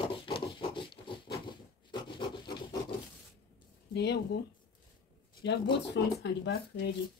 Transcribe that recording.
Then here we go. You have both front and the back ready.